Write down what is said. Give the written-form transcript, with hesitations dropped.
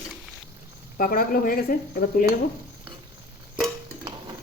পাকোড়াগুলো হয়ে গেছে, এবার তুলে নেব।